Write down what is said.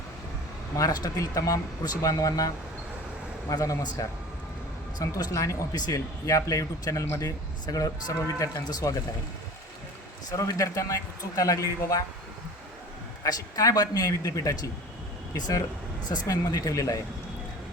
महाराष्ट्रातील तमाम कृषी बांधवांना माझा नमस्कार. संतोष लहाने ऑफिशियल या आपल्या यूट्यूब चॅनलमध्ये सर्व विद्यार्थ्यांचं स्वागत आहे. सर्व विद्यार्थ्यांना एक उत्सुकता लागलेली, बाबा अशी काय बातमी आहे विद्यापीठाची की सर सस्पेन्समध्ये ठेवलेलं आहे.